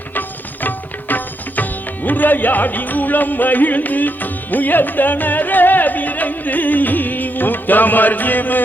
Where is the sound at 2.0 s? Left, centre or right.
Left.